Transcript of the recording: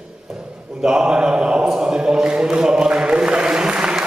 Und da ein Applaus an den Deutschen Fotoverband Wolfgang.